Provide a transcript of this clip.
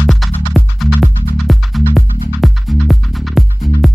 (no speech)